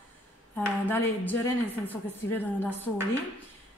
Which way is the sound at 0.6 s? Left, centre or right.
Centre.